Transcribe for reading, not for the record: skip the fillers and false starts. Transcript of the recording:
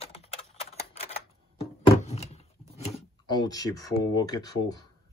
All cheap, full work it full.